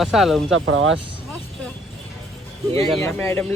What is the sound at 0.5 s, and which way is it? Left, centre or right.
Speech, right.